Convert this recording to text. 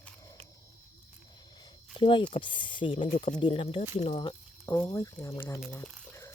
ที่ว่าอยู่กับสีมันอยู่กับดินลำเด้อพี่น้อง โอ้ย งามงามงาม